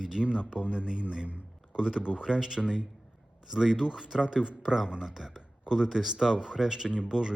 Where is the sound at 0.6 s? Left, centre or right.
Right.